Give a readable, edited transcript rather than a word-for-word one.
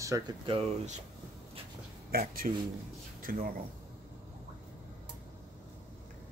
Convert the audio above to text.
Circuit goes back to normal.